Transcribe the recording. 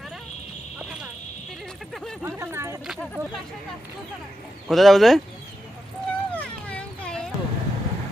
কোথায় যাবো যে?